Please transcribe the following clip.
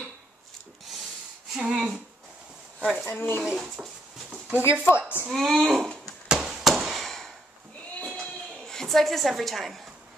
Alright, I'm leaving. Move your foot. It's like this every time.